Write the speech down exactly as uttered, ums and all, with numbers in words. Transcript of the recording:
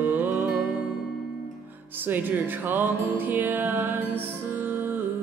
遂至承天寺。